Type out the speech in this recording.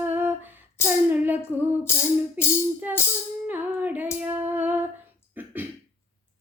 కనులకు కనిపించకున్నాడయా.